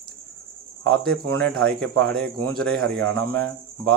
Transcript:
आधे पौने ढाई के पहाड़े गूंज रहे हरियाणा में।